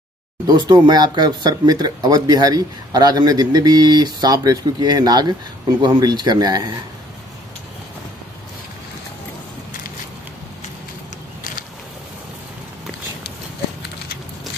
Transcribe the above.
दोस्तों, मैं आपका सर्प मित्र अवध बिहारी, और आज हमने जितने भी सांप रेस्क्यू किए हैं नाग, उनको हम रिलीज करने आए हैं।